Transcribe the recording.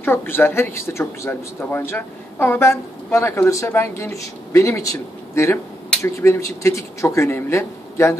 Çok güzel. Her ikisi de çok güzel bir tabanca. Ama bana kalırsa ben Gen 3 benim için derim. Çünkü benim için tetik çok önemli. Gen